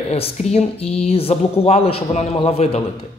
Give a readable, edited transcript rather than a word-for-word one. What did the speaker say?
Скрін і заблокували, щоб вона не могла видалити.